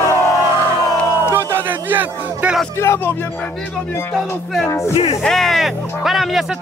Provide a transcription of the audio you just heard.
Nota de 10, te las clavo, bienvenido a mi estado zen. Para mí ese.